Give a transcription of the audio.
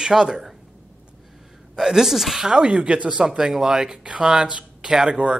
Other. This is how you get to something like Kant's categorical.